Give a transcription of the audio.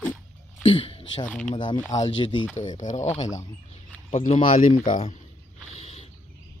Masyadong madaming algae dito eh. Pero okay lang. Pag lumalim ka,